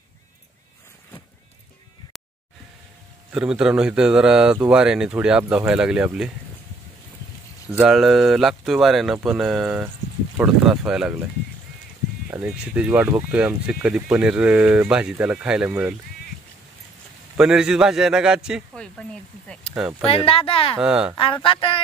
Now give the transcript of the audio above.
तर मित्रांनो, इथं जरा वाऱ्याने थोडी आपदा व्हायला लागली आपली. जाळ लागतोय वाऱ्यानं, पण थोडा त्रास व्हायला लागलाय. आणि क्षितिज वाट बघतोय आमची, कधी पनीर भाजी त्याला खायला मिळेल. पनीरची भाजी आहे ना का आजची? होय, पनीरचीच आहे. हा, पनीर. दादा. हा. अरे ताट.